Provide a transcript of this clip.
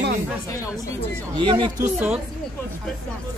Jemi këtu sot.